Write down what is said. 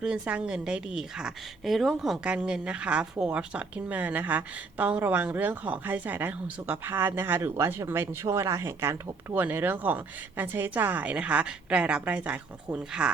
รื่นสร้างเงินได้ดีค่ะ ในเรื่องของการเงินนะคะ Four of Swords ขึ้นมานะคะ ต้องระวังเรื่องของค่าใช้จ่ายด้านของสุขภาพนะคะ หรือว่าจะเป็นช่วงเวลาแห่งการทบทวนในเรื่องของการใช้จ่ายนะคะ รายรับรายจ่ายของคุณค่ะ